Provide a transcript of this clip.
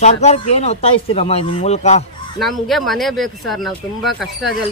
ಸರ್ಕಾರಕ್ಕೆ ಏನು ಒತ್ತಾಯಿಸ್ತೀರಮ್ಮ ನಿಮ್ಮ ಮೂಲಕ? ನಮಗೆ ಮನೆ ಬೇಕು ಸರ್, ನಾವು ತುಂಬಾ ಕಷ್ಟದಲ್ಲಿ.